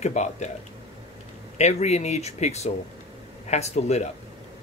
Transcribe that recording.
About that. Every and each pixel has to lit up.